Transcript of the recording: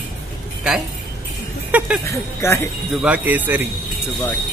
काय? काय? जुबा केसरी. जुबा.